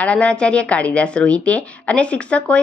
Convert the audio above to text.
શાળાના આચાર્ય કાળીદાસ રોહિતે અને શિક્ષકોએ.